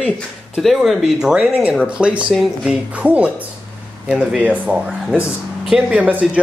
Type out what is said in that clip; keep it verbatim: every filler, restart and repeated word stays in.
Today we're going to be draining and replacing the coolant in the V F R. And this is, can be a messy job.